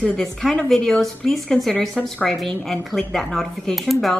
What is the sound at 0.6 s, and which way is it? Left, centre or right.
A woman's voice, centre.